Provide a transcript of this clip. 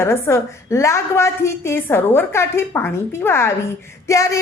તરસ લાગવાથી તે સરોવર કાંઠે પાણી પીવા આવી ત્યારે.